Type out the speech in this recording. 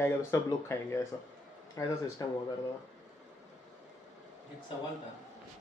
आएगा तो सब लोग खाएंगे, ऐसा ऐसा सिस्टम हुआ करता था। एक सवाल था।